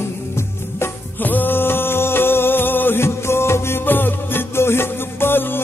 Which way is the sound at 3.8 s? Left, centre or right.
Left.